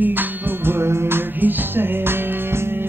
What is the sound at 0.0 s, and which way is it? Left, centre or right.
Music, right.